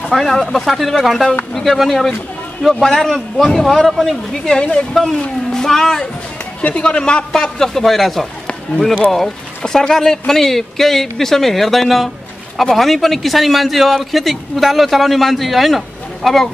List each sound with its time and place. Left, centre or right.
0.1 s a man's voice: centre
4.3 s a man's voice: centre
6.6 s a man's voice: centre